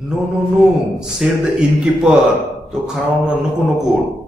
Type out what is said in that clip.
No, no, no, said the innkeeper. तो खानावळ नको नको.